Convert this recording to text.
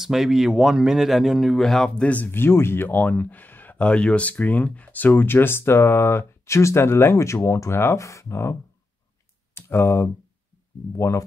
Maybe 1 minute, and then you have this view here on your screen. So just choose then the language you want to have. Now, one of